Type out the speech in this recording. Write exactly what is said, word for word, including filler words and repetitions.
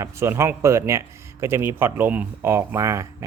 ส่วนห้องเปิดเนี่ยก็จะมี port ลมออกมานะ